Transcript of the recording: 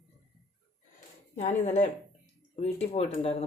ഞാനിന്നലെ വീട്ടിൽ പോയിട്ടുണ്ടായിരുന്നു.